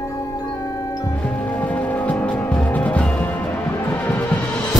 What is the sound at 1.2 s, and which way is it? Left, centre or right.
Music, centre.